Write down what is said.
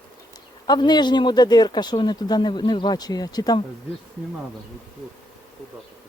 А в нижньому де дирка, що вони туди не бачу я? Чи там? А здесь не надо, вот туда.